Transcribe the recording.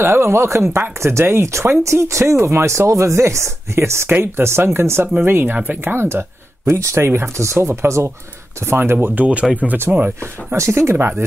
Hello and welcome back to day 22 of my solve of this, the Escape the Sunken Submarine Advent Calendar, where each day we have to solve a puzzle to find out what door to open for tomorrow. I'm actually thinking about this.